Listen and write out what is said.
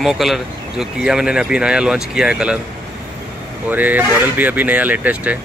Colour जो किया मैंने अभी नया लॉन्च किया है कलर, और ये मॉडल भी अभी नया लेटेस्ट है।